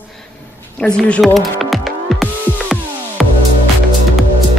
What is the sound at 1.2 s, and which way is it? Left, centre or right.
Music, centre.